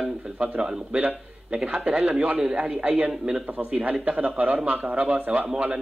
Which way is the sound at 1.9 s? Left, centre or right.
Right.